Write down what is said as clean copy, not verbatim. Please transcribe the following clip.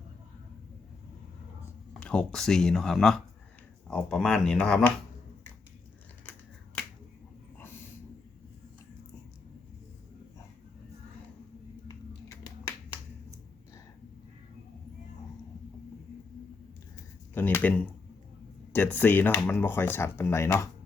64เนาะครับเนาะ เอาประมาณนี้เนาะครับเนาะ ตัวนี้เป็น 74เนาะครับมันบ่ค่อยชัดปานใดเนาะ